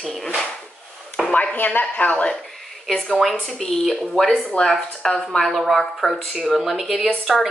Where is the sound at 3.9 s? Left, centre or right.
Left; by 7.4 s centre.